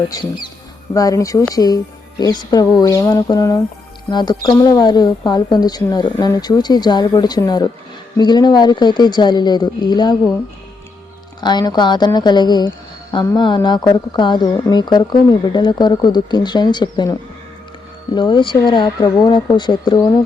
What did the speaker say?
వచ్చెను. వారిని చూచి యేసు ప్రభువు ఏమనుకొనును? నా దుఃఖంలో వారు పాలు పొందుచున్నారు, నన్ను చూచి జాలిపడుచున్నారు, మిగిలిన వారికైతే జాలి లేదు. ఈలాగు ఆయనకు ఆదరణ కలిగి, అమ్మ, నా కొరకు కాదు, మీ కొరకు మీ బిడ్డల కొరకు దుఃఖించడని చెప్పెను. లోయ చివర ప్రభువునకు శత్రువును.